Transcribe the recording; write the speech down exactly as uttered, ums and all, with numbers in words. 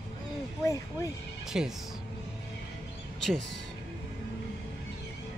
Wait, wait. Cheese. Cheese.